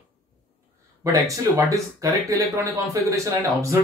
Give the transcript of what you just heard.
But actually, what is correct electronic configuration and observed?